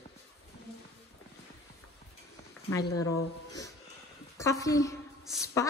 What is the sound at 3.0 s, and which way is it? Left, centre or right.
A woman's voice, centre.